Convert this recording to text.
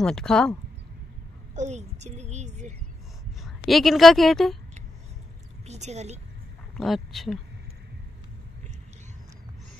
मत खाओ। ये किनका खेत है? पीछे गली। अच्छा।